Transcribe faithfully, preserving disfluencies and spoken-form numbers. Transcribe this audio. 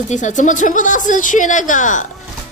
第三，怎么全部都是去那个？